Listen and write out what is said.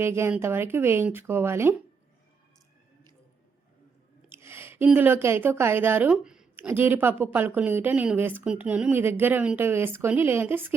వేగేంత వరకు వేయించుకోవాలి. ఇందులోకి అయితే ఒక 5-6 జీడిపప్పు పలుకులు గిట్ట నేను వేసుకుంటున్నాను. మీ దగ్గర ఉంటే వేసుకోండి, లేదంటే స్కిప్.